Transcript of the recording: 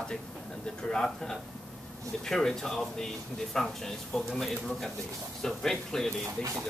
And the period of the functions. For example, if you look at this, so very clearly this is